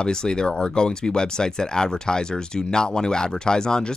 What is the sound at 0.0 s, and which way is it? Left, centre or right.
Speech, centre.